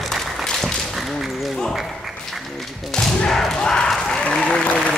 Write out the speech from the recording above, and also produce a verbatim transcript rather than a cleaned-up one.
もう逃げも、もう時間がさんじゅうびょうぐらい。